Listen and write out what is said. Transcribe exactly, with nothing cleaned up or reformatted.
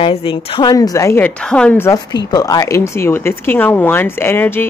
Rising, tons, I hear tons of people are into you with this King of Wands energy.